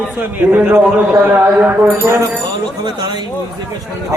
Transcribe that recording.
বিভিন্ন অনুষ্ঠানের আয়োজন করেছে। ভালো লোক হবে তারাই মিউজিকের সঙ্গে।